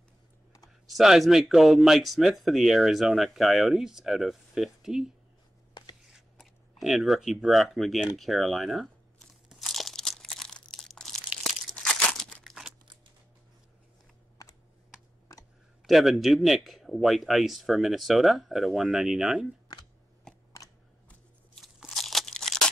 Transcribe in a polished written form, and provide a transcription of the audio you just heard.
Seismic Gold Mike Smith for the Arizona Coyotes out of 50. And rookie Brock McGinn, Carolina. Devan Dubnyk, white ice for Minnesota out of 199.